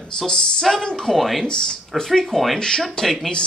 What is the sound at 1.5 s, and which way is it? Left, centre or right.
Speech, centre.